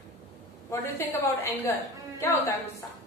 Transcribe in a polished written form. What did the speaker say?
What do you think about anger? क्या होता है गुस्सा?